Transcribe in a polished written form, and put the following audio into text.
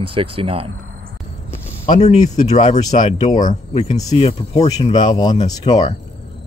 69. Underneath the driver's side door, we can see a proportion valve on this car.